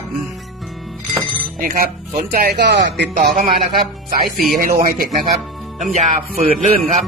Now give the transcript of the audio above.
นี่ครับ สนใจก็ติดต่อเข้ามานะครับ สาย4ไฮโลไฮเทคนะครับ น้ำยาฝืดลื่นครับ